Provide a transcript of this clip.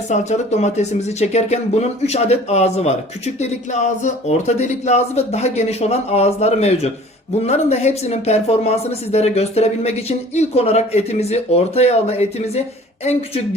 Salçalık domatesimizi çekerken bunun 3 adet ağzı var. Küçük delikli ağzı, orta delikli ağzı ve daha geniş olan ağızları mevcut. Bunların da hepsinin performansını sizlere gösterebilmek için ilk olarak etimizi, orta yağlı etimizi en küçük